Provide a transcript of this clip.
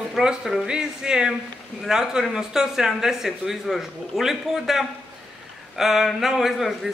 U prostoru Vizije da otvorimo 170. izložbu Ulipuda. Na ovoj izložbi